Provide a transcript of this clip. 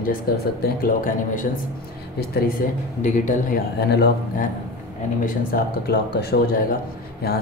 कर सकते हैं क्लॉक एनिमेशंस। इस तरीके से डिजिटल या एनालॉग एनिमेशन से आपका क्लॉक का शो हो जाएगा। यहाँ।